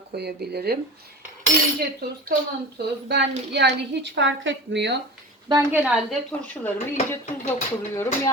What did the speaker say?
Koyabilirim. İnce tuz, kalın tuz. Ben yani hiç fark etmiyor. Ben genelde turşularımı ince tuzla kuruyorum.